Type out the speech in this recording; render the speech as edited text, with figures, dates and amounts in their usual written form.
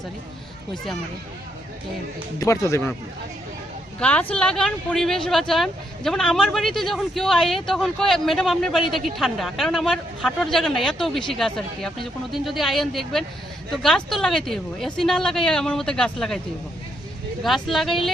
Sorry, কইছে আমারে। এই আর কি। বার্তা দেবেন আপনি? গাছ লাগান, পরিবেশ বাঁচান। যেমন আমার বাড়িতে যখন কেউ আয়ে তখন কয়, "ম্যাডাম, আপনার বাড়িতে কি ঠান্ডা?" কারণ আমার হাঁটোর জায়গা নাই, এত বেশি গাছ আর কি। আপনি যে কোনোদিন যদি আয়েন দেখবেন, তো গাছ তো লাগাইতে হইব, এসি না লাগাইয়া আমার মতে গাছ লাগাইতে হইব। গাছ লাগাইলে।